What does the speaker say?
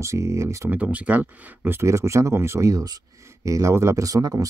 Si el instrumento musical lo estuviera escuchando con mis oídos. La voz de la persona como